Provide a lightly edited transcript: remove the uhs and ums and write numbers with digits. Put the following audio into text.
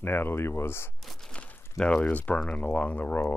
Natalie was burning along the road.